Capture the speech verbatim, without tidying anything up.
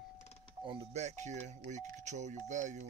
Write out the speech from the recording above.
On the back here where you can control your volume.